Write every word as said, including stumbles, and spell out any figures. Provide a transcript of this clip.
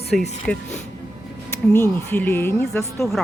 Сосиски міні-філейні за сто грам.